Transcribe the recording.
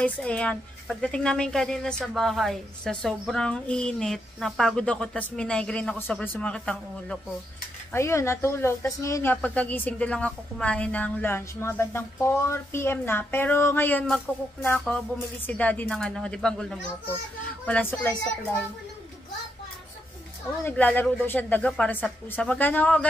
Guys, ayan. Pagdating namin kanina sa bahay, sa sobrang init, napagod ako, tas migraine ako, sobrang sumakit ang ulo ko. Ayun, natulog. Tas ngayon nga, pagkagising, doon lang ako kumain ng lunch. Mga bandang 4 p.m. na. Pero ngayon, magkukook na ako. Bumili si daddy ng ano, di ba, ang gulo ng buhok ko. Walang suklay-suklay. Oh, naglalaro daw siya ng daga para sa pusa. Magkano ako?